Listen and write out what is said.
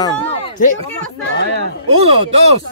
Sí. 1, 2.